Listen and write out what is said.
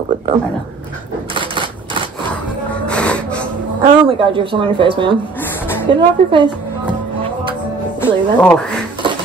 I know. Oh my god, you have some on your face, ma'am. Get it off your face. Really, then. Oh.